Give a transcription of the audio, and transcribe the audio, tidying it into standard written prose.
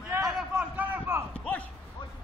Κάνε φάουλ, κάνε φάουλ. Όχι.